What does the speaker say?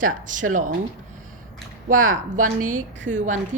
จะฉลองว่าวันนี้คือวันที่